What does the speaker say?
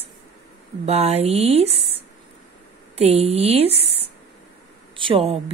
22, 23, 24।